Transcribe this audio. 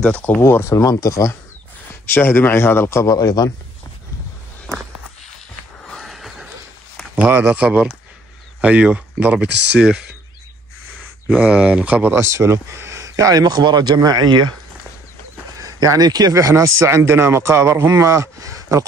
عدة قبور في المنطقة، شاهدوا معي هذا القبر أيضا، وهذا قبر أيوه ضربة السيف، القبر أسفله، يعني مقبرة جماعية. يعني كيف إحنا هسه عندنا مقابر، هم.